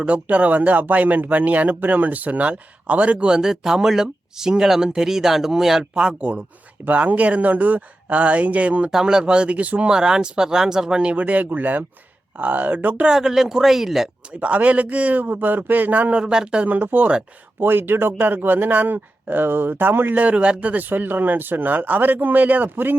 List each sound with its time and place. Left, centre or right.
0.0 s speech: right
3.2 s speech: centre
6.8 s speech: right
8.9 s speech: centre
9.2 s speech: right
9.9 s speech: centre
11.2 s speech: right
13.1 s speech: centre
14.4 s speech: right
16.1 s speech: right
16.6 s speech: right
17.6 s speech: right
20.1 s speech: right
20.9 s speech: right